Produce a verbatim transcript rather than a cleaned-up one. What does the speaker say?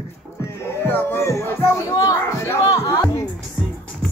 She won't. She won't.